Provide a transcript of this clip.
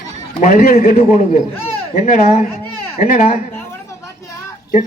மரியாதை கெட்டு போனுக்கு. என்னடா என்னடா?